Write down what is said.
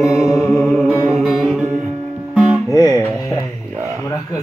Murakoze.